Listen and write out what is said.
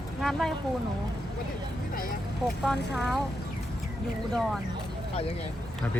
งานไหว้ครูหนู 6ตอนเช้า อยู่อุดร ถ่ายยังไง ครับ.